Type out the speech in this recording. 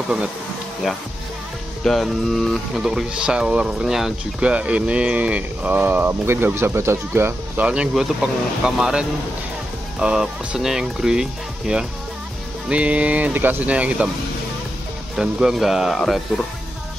Banget ya. Dan untuk resellernya juga ini mungkin nggak bisa baca juga, soalnya gue tuh kemarin pesennya yang grey ya, ini dikasihnya yang hitam dan gue nggak retur.